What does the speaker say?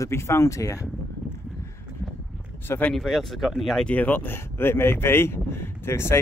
To be found here. So if anybody else has got any idea what they may be, do say.